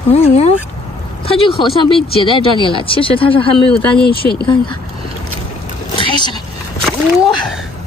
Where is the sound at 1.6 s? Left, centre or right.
Centre.